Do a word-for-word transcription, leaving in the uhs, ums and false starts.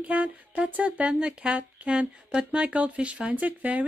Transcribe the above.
Can better than the cat can, but my goldfish finds it very.